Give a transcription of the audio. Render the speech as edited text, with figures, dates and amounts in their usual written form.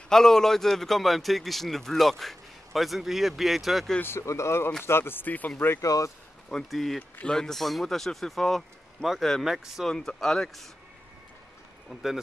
Hallo Leute, willkommen beim täglichen Vlog. Heute sind wir hier, BA Turkish, und am Start ist Steve von Breakout und die Leute von Mutterschiff TV, Max und Alex und Dennis.